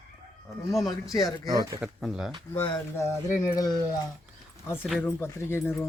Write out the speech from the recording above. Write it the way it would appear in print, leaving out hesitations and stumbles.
ரொம்ப மகிழ்ச்சியாக இருக்குது. ஓகே, கட் பண்ணல. ரொம்ப இந்த அதிரை நிழல் ஆசிரியரும் பத்திரிகை நிறுவனம்.